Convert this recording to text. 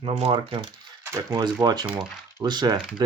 На марки. Як ми ось бачимо, лише